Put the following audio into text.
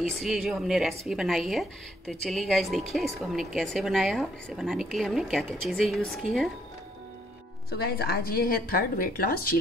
तीसरी जो हमने रेसिपी बनाई है। तो चलिए गाइस देखिए इसको हमने कैसे बनाया, इसे बनाने के लिए हमने क्या क्या चीज़ें यूज़ की है। सो गाइस आज ये है third weight loss.